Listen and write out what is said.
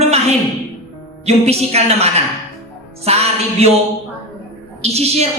Problemahin yung physical na mana. Sa review, isi-share.